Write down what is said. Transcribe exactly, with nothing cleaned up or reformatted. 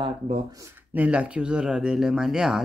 Nella chiusura delle maglie alte.